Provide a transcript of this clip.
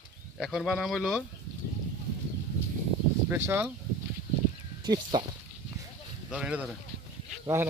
এখন বানাম হইলো স্পেশাল চিপসা। ধরেন, এটা ধরেন। রাখেন।